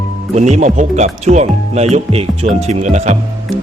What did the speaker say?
วันนี้มาพบกับช่วงนายกเอกชวนชิมกันนะครับ